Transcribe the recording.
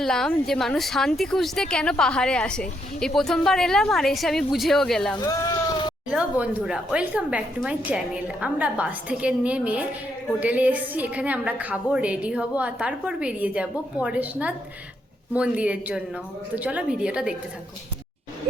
বললাম যে মানুষ শান্তি খুঁজতে কেন পাহাড়ে আসে, এই প্রথমবার এলাম আর এসে আমি বুঝেও গেলাম। হ্যালো বন্ধুরা, welcome back to my channel. আমরা বাস থেকে নেমে হোটেলে এসেছি, এখানে আমরা খাবো, রেডি হব আর তারপর বেরিয়ে যাব পরেশনাথ মন্দিরের জন্য। তো চলো ভিডিওটা দেখতে থাকো।